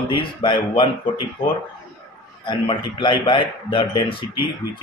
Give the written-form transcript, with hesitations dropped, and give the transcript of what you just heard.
This by 144 and multiply by the density, which